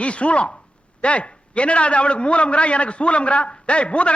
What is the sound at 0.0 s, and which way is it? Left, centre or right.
A man's voice, left.